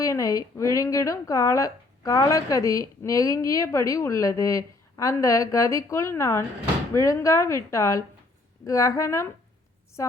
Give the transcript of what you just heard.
சூரியனை விழுங்கிடும் காலகதி நெருங்கியபடி உள்ளது. அந்த கதிக்குள் நான் விழுங்காவிட்டால் கிரகணம்.